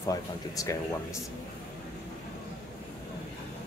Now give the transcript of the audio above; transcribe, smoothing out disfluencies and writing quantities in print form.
500 scale ones.